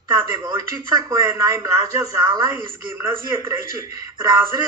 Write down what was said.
Ta devojčica koja je najmlađa, Zala iz gimnazije, treći razred.